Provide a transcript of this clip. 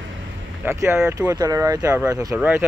That car totally right off right so right.